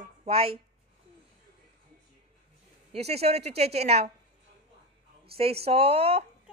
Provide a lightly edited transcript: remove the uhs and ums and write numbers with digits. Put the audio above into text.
Why? You say sorry to Cheche now. Say so.